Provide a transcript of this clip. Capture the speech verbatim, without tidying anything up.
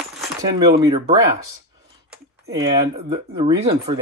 ten millimeter brass. And the, the reason for